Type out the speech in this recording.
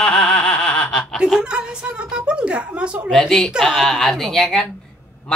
Dengan alasan apapun nggak masuk Berarti logika gitu loh. Artinya kan.